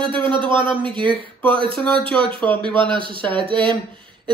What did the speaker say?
To do another one on my uke, but it's an odd George Formby one, as I said.